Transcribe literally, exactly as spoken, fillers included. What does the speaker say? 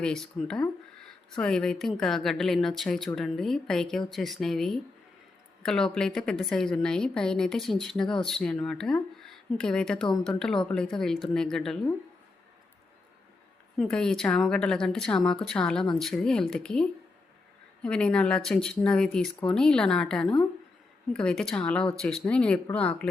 వేసుకుంటా. సో ఇవైతే ఇంకా గడ్డలు ఎన్ని వచ్చాయి చూడండి, పైకే వచ్చేసినవి. ఇంకా లోపలైతే పెద్ద సైజు ఉన్నాయి, పైన అయితే చిన్న చిన్నగా వచ్చినాయి అనమాట. ఇంక ఇవైతే తోముతుంటే లోపలైతే వెళ్తున్నాయి గడ్డలు. ఇంకా ఈ చామగడ్డల కంటే చామాకు చాలా మంచిది హెల్త్కి. ఇవి నేను అలా చిన్న చిన్నవి తీసుకొని ఇలా నాటాను. ఇంక ఇవైతే చాలా వచ్చేసినాయి. నేను ఎప్పుడూ ఆకులు.